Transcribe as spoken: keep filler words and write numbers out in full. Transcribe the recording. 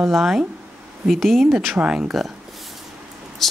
Line within the triangle.